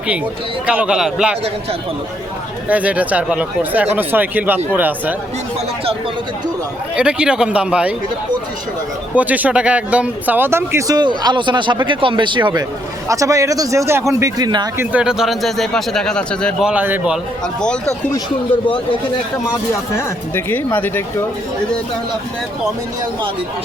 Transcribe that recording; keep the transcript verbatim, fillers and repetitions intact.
King, কালো colour, black. দেখেন চার পালক। এই যে এটা চার পালক করছে, এখনো ছয় কিল বাদ পড়ে আছে। তিন পালক চার পালকের জোড়া। এটা কি রকম দাম ভাই? এটা পঁচিশশো টাকা। পঁচিশশো টাকা একদম চাওয়া দাম, কিছু আলোচনা সাপেক্ষে কম বেশি হবে। আচ্ছা ভাই, এটা তো যেহেতু এখন বিক্রি না, কিন্তু এটা ধরেন যে যে পাশে দেখা যাচ্ছে যে বল আর এই বল, আর বলটা খুবই সুন্দর বল। এখানে একটা মাদি আছে, হ্যাঁ। দেখি মাদিটা একটু। এই যে এটা হলো আপনার পমিনিয়াল মাদি।